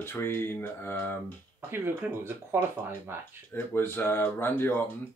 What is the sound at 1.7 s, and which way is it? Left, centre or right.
Speech, right.